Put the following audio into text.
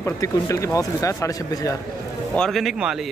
प्रति क्विंटल के भाव से बिका है 26,500। ऑर्गेनिक माल है।